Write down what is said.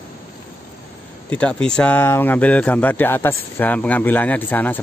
Tidak bisa mengambil gambar di atas dalam pengambilannya di sana.